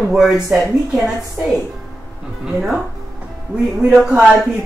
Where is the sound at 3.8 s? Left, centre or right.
Centre.